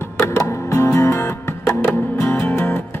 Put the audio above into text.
(no speech)